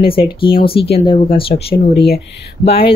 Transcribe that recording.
Set किए हैं, उसी के अंदर वो कंस्ट्रक्शन हो रही है। बाहर।